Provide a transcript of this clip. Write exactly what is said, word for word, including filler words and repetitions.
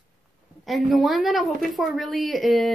And the one that I'm hoping for really is